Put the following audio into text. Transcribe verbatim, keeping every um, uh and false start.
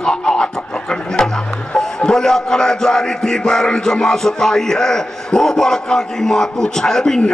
का हाथ पकड़ लिया। बोला करे जा रही थी बैरन जमा सताई है, वो बड़का की माँ तू छह भी।